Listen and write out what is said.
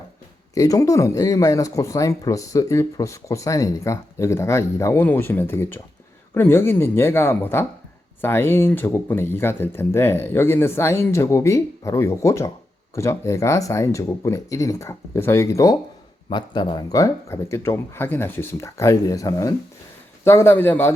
이 정도는 1 마이너스 코사인 플러스 1 플러스 코사인이니까 여기다가 2라고 놓으시면 되겠죠. 그럼 여기 있는 얘가 뭐다? 사인 제곱분의 2가 될 텐데 여기 있는 사인 제곱이 바로 요거죠. 그죠? 얘가 사인 제곱분의 1이니까. 그래서 여기도 맞다라는 걸 가볍게 좀 확인할 수 있습니다. 갈비에서는. 자, 그 다음에 이제